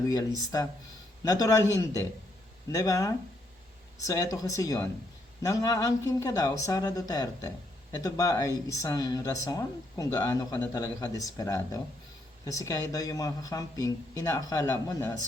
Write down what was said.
Loyalista. Natural hindi. 'Di ba? So eto kasi yon. Nang aangkin ka daw, Sara Duterte. Ito ba ay isang rason kung gaano ka na talaga kadesperado? Kasi kahit daw yung mga Kakampink, inaakala mo na.